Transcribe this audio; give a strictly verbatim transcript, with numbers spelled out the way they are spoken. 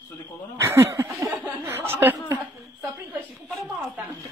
S-o decolorau. S-a prins și cumpărăm alta.